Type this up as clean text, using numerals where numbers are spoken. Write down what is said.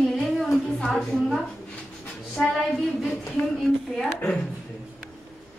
मेले में उनके साथ होऊंगा? Shall I be with him in fair?